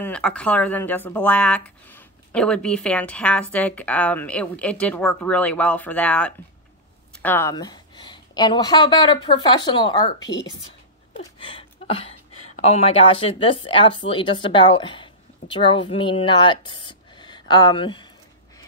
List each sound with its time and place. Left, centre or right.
0.0 s a woman's voice: centre